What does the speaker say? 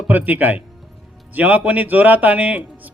प्रतीक आहे. जेव्हा कोणी जोरात आणि